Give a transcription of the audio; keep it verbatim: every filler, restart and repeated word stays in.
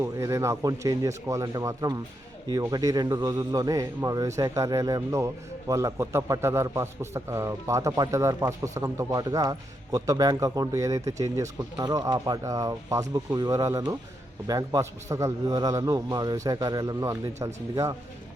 ఏదైనా account change చేసుకోవాలంటే మాత్రం ఈ ఒకటి రెండు రోజుల్లోనే మా వ్యవసాయ కార్యాలయంలో వాళ్ళ కొత్త పట్టాదారు పాస్ పుస్తక పాత పట్టాదారు పాస్ పుస్తకంతో పాటుగా కొత్త బ్యాంక్ అకౌంట్ ఏదైతే చేంజ్ చేసుకుంటున్నారో ఆ పాస్బుక్ వివరాలను, బ్యాంక్ పాస్ పుస్తకాల వివరాలను మా వ్యవసాయ కార్యాలయంలో అందించాల్సిందిగా.